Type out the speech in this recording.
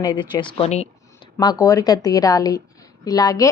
అనేది చేసుకొని మా కోరిక తీరాలి, ఇలాగే.